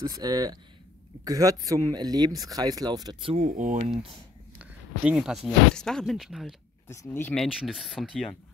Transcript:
Das gehört zum Lebenskreislauf dazu und Dinge passieren. Das machen Menschen halt. Das sind nicht Menschen, das ist von Tieren.